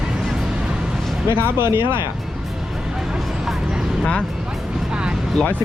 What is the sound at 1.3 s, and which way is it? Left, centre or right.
Speech, right.